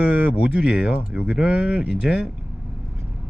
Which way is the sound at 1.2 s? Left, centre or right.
Right.